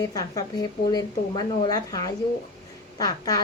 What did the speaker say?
Tesaṃ sabbe pūrentu manorathā, yuttakāle